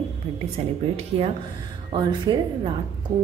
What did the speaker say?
Birthday celebrate किया और फिर रात को।